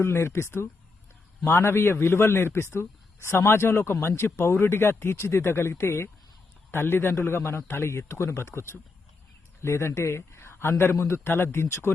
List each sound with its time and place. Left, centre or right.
0.0 s a man's voice: left